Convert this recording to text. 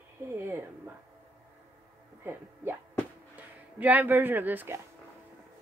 Him. Yeah. Giant version of this guy.